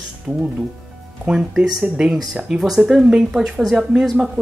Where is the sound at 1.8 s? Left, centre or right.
Centre.